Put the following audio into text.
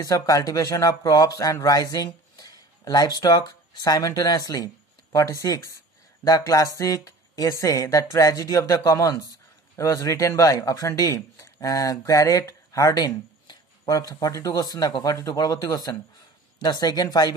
Of cultivation of crops and raising livestock simultaneously. 46. The classic essay, The Tragedy of the Commons, was written by option D, Garrett Hardin. 42 question দেখো, 42 পরবর্তী question. The second five